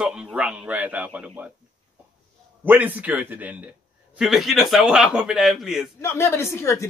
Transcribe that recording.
Something wrong right off of the bat. Where the security then there? If you make it just a walk up in that place. No, maybe the security.